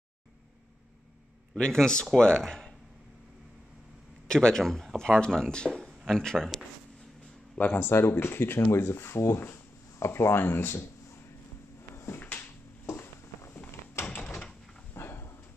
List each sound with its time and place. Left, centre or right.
1.6 s speech: centre
4.3 s speech: centre
7.5 s speech: left
7.8 s speech: left
11.9 s a sound: left
15.0 s dog: left